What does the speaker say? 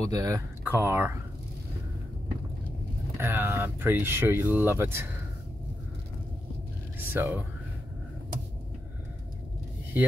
The car, I'm pretty sure you love it. So here.